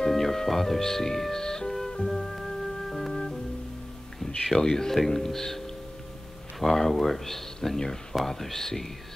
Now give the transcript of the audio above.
Than your father sees, and show you things far worse than your father sees.